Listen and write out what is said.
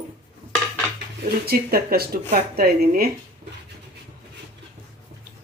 ರುಚಿಗೆ ತಕ್ಕಷ್ಟು ಉಪ್ಪು ಹಾಕ್ತಾಯಿದ್ದೀನಿ.